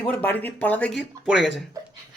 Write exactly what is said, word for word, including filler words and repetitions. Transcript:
এবার বাড়ি দিয়ে পালাতে গিয়ে পড়ে গেছে।